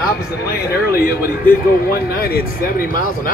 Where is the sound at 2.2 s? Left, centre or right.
Left.